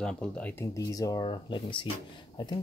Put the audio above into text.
Example, I think these are, let me see, I think.